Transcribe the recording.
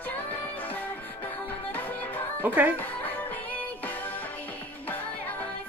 Okay.